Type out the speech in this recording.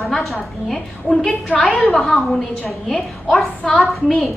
जाना चाहती हैं, उनके ट्रायल वहां होने चाहिए और साथ में।